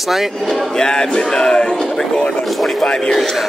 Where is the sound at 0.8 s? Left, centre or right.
Centre.